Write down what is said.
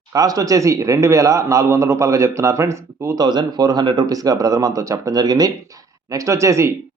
Cost వచ్చేసి 2400 రూపాయలుగా చెప్తున్నారు ఫ్రెండ్స్. 2400 రూపీస్గా బ్రదర్ మనతో చెప్పడం జరిగింది. నెక్స్ట్ వచ్చేసి